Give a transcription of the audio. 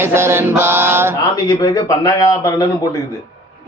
என்பார். சாமிக்கு பேருக்கு பன்னகாபரணம்னு போட்டுக்குது.